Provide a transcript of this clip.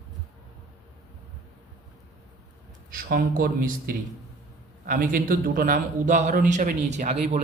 শঙ্কর মিস্ত্রি। আমি কিন্তু দুটো নাম উদাহরণ হিসাবে নিয়েছি, আগেই বলে।